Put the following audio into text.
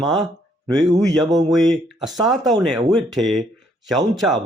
မှာနွေဦးရန်ပုံငွေအစားအသောက်နဲ့အဝတ်ထည်ရောင်းချ။